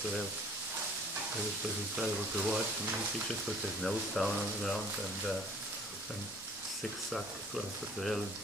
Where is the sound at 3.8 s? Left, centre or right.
Centre.